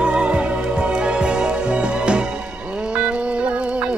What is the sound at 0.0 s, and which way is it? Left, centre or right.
Music, centre.